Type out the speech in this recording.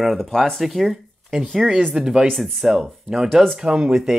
Out of the plastic here. And here is the device itself. Now it does come with a